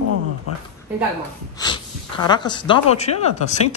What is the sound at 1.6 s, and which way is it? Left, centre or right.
Speech, centre.